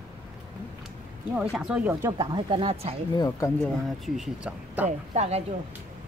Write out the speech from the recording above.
因为我想说有就赶快跟他采，没有干就让它继续长大。对，大概就。